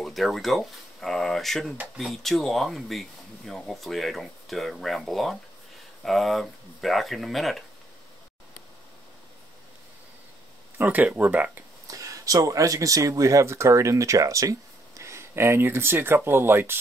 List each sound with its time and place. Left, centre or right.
0.0 s speech: centre
11.1 s speech: centre
11.9 s speech: right